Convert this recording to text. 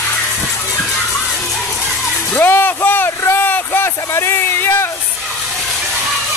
Rojos, rojos, amarillos.